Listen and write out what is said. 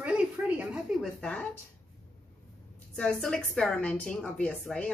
Really pretty. I'm happy with that. So still experimenting, obviously.